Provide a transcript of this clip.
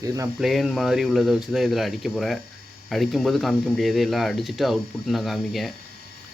இது நான் பிளேன் மாதிரி உள்ளதை வச்சு தான் இதில் அடிக்க போகிறேன். அடிக்கும்போது காமிக்க முடியாது, எல்லாம் அடிச்சுட்டு அவுட்புட் நான் காமிக்கேன்.